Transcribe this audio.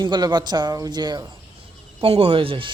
করলে বাচ্চা ওই যে পঙ্গু হয়ে যায়।